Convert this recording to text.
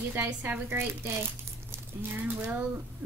You guys have a great day, and we'll